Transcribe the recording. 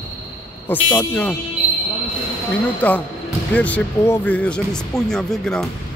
Ostatnia minuta pierwszej połowy, jeżeli Spójnia wygra,